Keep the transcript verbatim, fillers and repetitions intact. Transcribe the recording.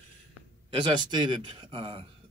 As I stated, uh,